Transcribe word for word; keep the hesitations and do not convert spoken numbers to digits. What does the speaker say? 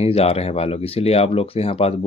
ही जा रहे हैं भाई लोग। इसीलिए आप लोग से यहाँ पास।